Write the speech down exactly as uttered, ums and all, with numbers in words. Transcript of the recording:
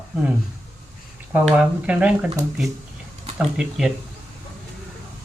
อืม เพราะว่ามันจังได้มันก็ต้องติด ต้องติดเจ็ด